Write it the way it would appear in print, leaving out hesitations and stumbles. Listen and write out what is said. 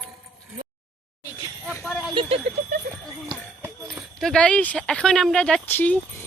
তো গাইস, এখন আমরা যাচ্ছি।